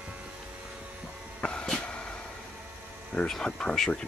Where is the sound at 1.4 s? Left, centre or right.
Centre.